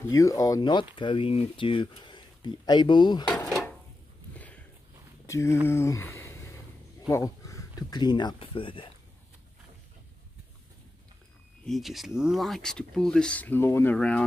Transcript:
You are not going to be able to, well, to clean up further. He just likes to pull this lawn around.